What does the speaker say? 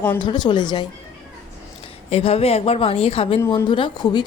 গন্ধটা চলে যায়। এভাবে একবার বানিয়ে খাবেন বন্ধুরা, খুবই।